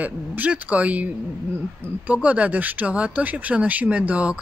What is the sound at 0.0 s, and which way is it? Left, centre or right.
Speech, centre.